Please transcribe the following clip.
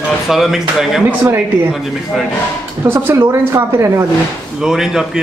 सारा मिक्स दिखाएंगे हम। मिक्स वैरायटी है। हाँ जी, मिक्स वैरायटी है। तो सबसे लो रेंज कहाँ पे रहने वाली है? लो रेंज आपकी।